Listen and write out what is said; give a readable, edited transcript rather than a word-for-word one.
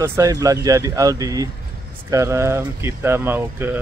Selesai belanja di Aldi, sekarang kita mau ke